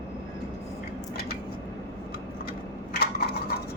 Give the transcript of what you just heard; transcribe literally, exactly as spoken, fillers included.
(no speech)